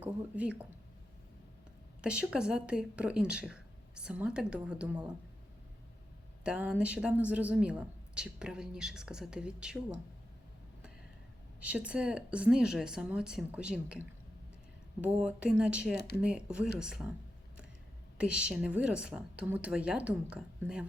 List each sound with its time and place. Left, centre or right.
0.0 s speech: centre
2.0 s a woman's voice: centre
6.4 s a woman's voice: centre
11.6 s a woman's voice: centre
16.0 s speech: left
16.2 s a woman's voice: centre
18.2 s a woman's voice: centre